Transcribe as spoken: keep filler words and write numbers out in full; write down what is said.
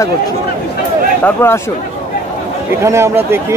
করছি। তারপর আসুন এখানে আমরা দেখি।